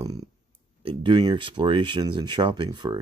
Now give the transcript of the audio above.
Doing your explorations and shopping first.